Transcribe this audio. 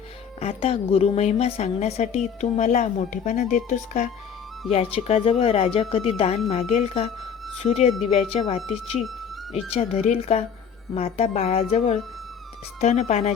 आता गुरुमहिमा सांगण्यासाठी तू मला मोठेपणा देतोस का? याचकाजवळ राजा कधी दान मागेल का? सूर्य दिव्याच्या वातीची इच्छा धरील का? माता बाळाजवळ स्तनपानाची.